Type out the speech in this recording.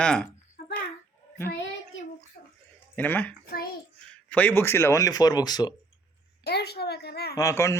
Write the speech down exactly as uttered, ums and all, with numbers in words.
ಹಾಂ. ಅಪ್ಪ, ಫೈವ್ ಐತಿ ಬುಕ್ಸ್. ಏನಮ್ಮ? Five. Five books ಇಲ್ಲ, only four books. ಎರಡು ಬೇಕಾರ? ಹಾಂ, ಕೌಂಟ್.